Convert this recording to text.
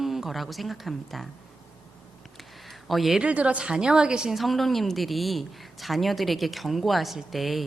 거라고 생각합니다. 예를 들어 자녀가 계신 성도님들이 자녀들에게 경고하실 때